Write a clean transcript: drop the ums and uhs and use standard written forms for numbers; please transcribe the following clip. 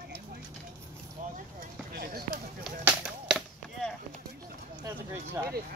Yeah, that's a great shot.